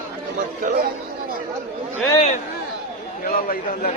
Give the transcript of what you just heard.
ಹೇಳಲ್ಲ ಇದಲ್ಲ.